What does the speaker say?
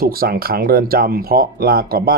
ถูกสั่งขังเรือนจำเพราะลากลับบ้าน